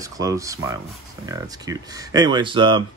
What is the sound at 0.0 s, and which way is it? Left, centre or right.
Speech, centre.